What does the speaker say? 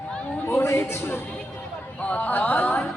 পড়েছ অতল।